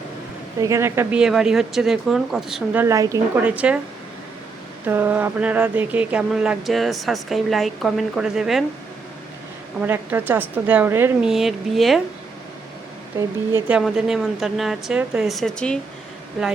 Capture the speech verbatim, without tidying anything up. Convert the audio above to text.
তো এখানে একটা বিয়ে বাড়ি হচ্ছে, দেখুন কত সুন্দর লাইটিং করেছে। তো আপনারা দেখে কেমন লাগছে subscribe, like, comment করে দেবেন। আমার একটা চাস্তো দেওরের মেয়ের বিয়ে, তো এই বিয়েতে আমাদের নেমন্তন্ন আছে, তো এসেছি। লাইট।